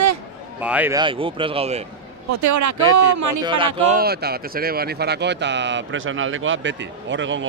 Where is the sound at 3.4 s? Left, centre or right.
Centre.